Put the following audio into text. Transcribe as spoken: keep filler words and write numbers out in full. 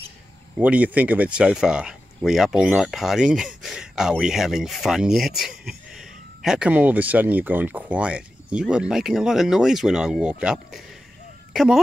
What do you think of it so far? We up all night partying? Are we having fun yet? How come all of a sudden you've gone quiet? You were making a lot of noise when I walked up. Come on.